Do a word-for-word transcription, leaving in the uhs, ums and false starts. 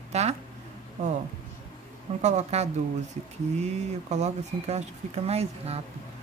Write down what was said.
Tá? Ó, vamos colocar doze aqui, eu coloco assim que eu acho que fica mais rápido.